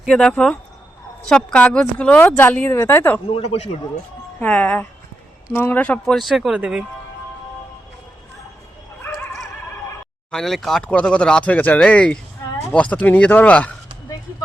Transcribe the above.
দেখো সব কাগজগুলো জ্বালিয়ে দেবে, তাই তো? নোংরাটা পরিষ্কার করে দেবে। হ্যাঁ, নোংরা সব পরিষ্কার করে দেবে। ফাইনালি কাট করাতে কত রাত হয়ে গেছে। আরে এই বস্তা তুমি নিয়ে যেতে পারবা? দেখি।